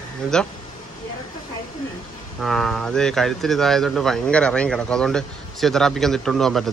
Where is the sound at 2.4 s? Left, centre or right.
Centre.